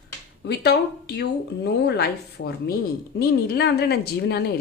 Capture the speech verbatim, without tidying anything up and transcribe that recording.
Without you no life for me. ನೀನಿಲ್ಲ ಅಂದರೆ ನನ್ನ ಜೀವನನೇ.